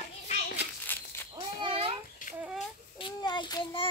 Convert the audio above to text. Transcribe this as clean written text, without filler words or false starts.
Cái này này.